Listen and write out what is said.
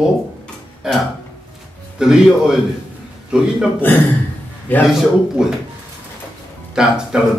Ea, talia oe le toeaina po, i se upu e ta te.